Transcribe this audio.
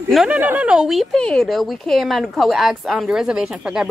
No. We paid. We came and because we asked the reservation for Gabriel.